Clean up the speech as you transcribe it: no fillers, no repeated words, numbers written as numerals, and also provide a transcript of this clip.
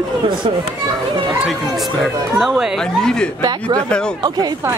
I'm taking the spare. No way. I need it. Back rub. I need the help. Okay, fine.